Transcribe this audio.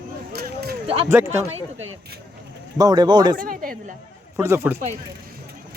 जा की थांब. बावडे बावडे. माहित आहे तुला? पुढचं पुढचं. पप्पा येतो.